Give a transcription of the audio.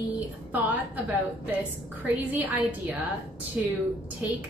We thought about this crazy idea to take